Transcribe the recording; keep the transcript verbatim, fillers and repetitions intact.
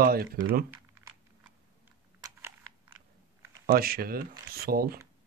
Sağ yapıyorum. Aşağı, sol.